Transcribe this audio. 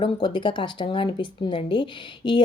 కొద్దిగా కష్టంగా అనిపిస్తుందండి. ఈ